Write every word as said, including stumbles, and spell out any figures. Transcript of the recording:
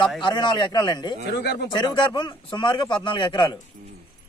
అరవై నాలుగు ఎకరాలండి. చెరువు గర్భం సుమారుగా పద్నాలుగు ఎకరాలు.